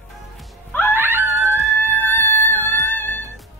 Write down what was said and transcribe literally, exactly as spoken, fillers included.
Ah!